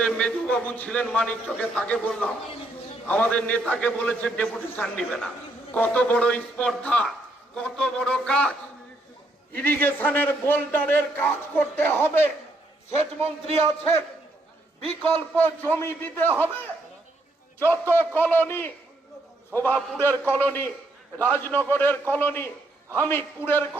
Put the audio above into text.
মেজুবাবু ছিলেন মানিকচকে, তাকে বললাম, আমাদের নেতাকে বলেছে ডেপুটেশন নিবে না। কত বড় স্পর্ধা, কত বড় কাজ। ইরিগেশনের বোল্ডারের কাজ করতে হবে, সেচ মন্ত্রী আছেন, বিকল্প জমি দিতে হবে। যত কলোনি, শোভাপুরের কলোনি, রাজনগরের কলোনি, হামিদপুরের।